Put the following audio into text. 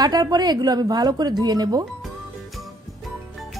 কাটার পরে এগুলো আমি ভালো করে ধুয়ে নেব।